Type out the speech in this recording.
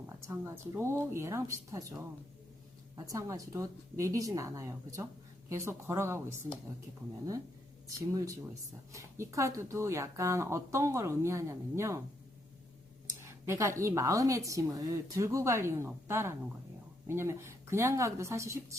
마찬가지로 얘랑 비슷하죠. 마찬가지로 내리진 않아요. 그죠? 계속 걸어가고 있습니다. 이렇게 보면은 짐을 지고 있어요. 이 카드도 약간 어떤 걸 의미하냐면요. 내가 이 마음의 짐을 들고 갈 이유는 없다라는 거예요. 왜냐면 그냥 가기도 사실 쉽지.